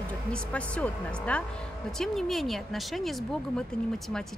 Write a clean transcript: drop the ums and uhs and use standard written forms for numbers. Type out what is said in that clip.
Не спасет нас, да, но тем не менее отношения с Богом — это не математическое.